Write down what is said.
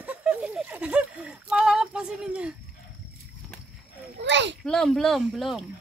Malah lepas ininya. Belum, belum, belum.